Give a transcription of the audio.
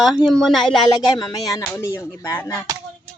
Yung muna ilalagay, mamaya na uli yung iba na.